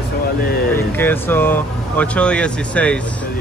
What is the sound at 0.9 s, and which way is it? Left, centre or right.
Speech, centre.